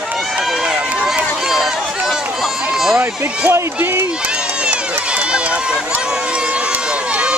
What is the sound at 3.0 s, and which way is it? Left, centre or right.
Speech, right.